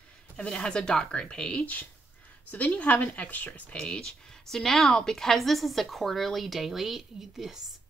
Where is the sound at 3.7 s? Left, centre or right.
Left.